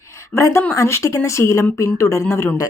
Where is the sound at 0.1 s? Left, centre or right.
Left.